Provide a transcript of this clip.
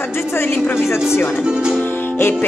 Saggezza dell'improvvisazione. E per